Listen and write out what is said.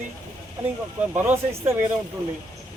అని ఒక భరోసా ఇస్తే వేరే ఉంటుంది.